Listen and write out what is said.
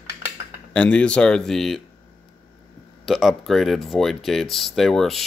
And these are the upgraded void gates. They were